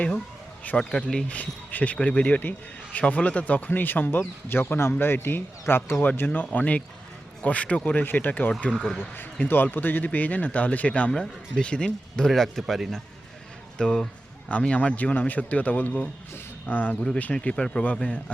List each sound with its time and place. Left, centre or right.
0.8 s a man's voice: centre
1.3 s a man's voice: left
8.7 s a man's voice: centre
9.4 s a man's voice: left; by 12.3 s centre
12.3 s a man's voice: centre
13.7 s a man's voice: centre; by 17.0 s left
17.3 s a man's voice: centre